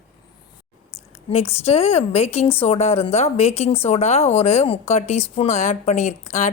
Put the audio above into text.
Next baking soda இருந்தால் packing soda ஒரு 3/4 teaspoon add.